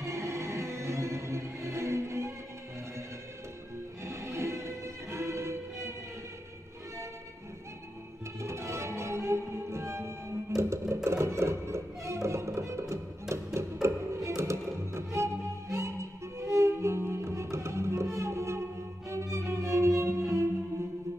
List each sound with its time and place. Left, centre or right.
0.0 s music: right
4.0 s music: right
8.4 s music: right